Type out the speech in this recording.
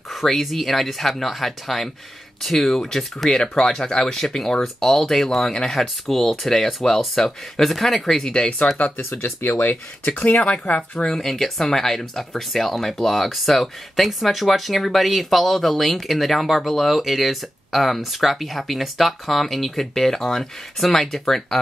crazy, and I just have not had time to just create a project. I was shipping orders all day long, and I had school today as well, so it was a kind of crazy day. So I thought this would just be a way to clean out my craft room and get some of my items up for sale on my blog. So thanks so much for watching, everybody. Follow the link in the down bar below. It is scrappyhappiness.com, and you could bid on some of my different